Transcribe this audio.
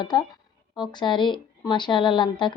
ఒకసారి మసాలాలంతా.